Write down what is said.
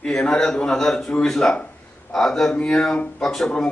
की येणाऱ्या 2024ला आदरणीय पक्षप्रमुख.